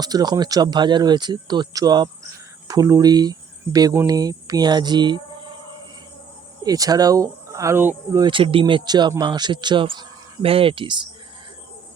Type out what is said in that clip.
সমস্ত রকমের চপ ভাজা রয়েছে। তো চপ, ফুলুরি, বেগুনি, পেঁয়াজি, এছাড়াও আরও রয়েছে ডিমের চপ, মাংসের চপ, ভ্যারাইটিস।